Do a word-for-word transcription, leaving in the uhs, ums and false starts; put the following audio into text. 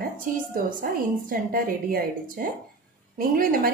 Cheese dosa இன்ஸ்டண்ட்டாக ready ஆயிடுச்சு. நீங்களும் இந்த மாதிரி.